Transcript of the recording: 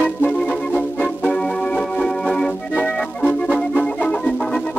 (no speech)